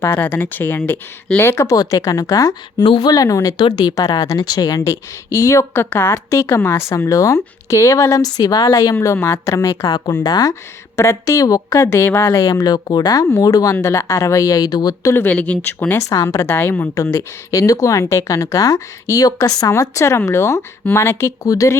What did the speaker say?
దీపారాధన చేయండి. లేకపోతే కనుక నువ్వుల నూనెతో దీపారాధన చేయండి. ఈ యొక్క కార్తీక మాసంలో కేవలం శివాలయంలో మాత్రమే కాకుండా ప్రతి ఒక్క దేవాలయంలో కూడా 365 ఒత్తులు వెలిగించుకునే సాంప్రదాయం ఉంటుంది. ఎందుకు అంటే కనుక ఈ యొక్క సంవత్సరంలో మనకి కుదిరి.